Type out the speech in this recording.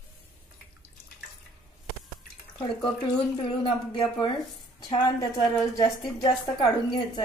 फडकं पिळून पिळून अगदी आपण छान त्याचा रस जास्तीत जास्त काढून घ्यायचा.